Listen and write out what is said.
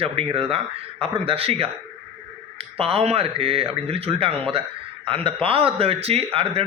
அப்படிங்கிறது தான். அப்புறம் தர்ஷிகா பாவமாக இருக்குது அப்படின்னு சொல்லிட்டாங்க. அந்த பாவத்தை வச்சு அடுத்தடுத்து.